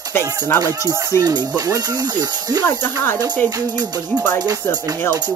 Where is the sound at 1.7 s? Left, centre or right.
Right.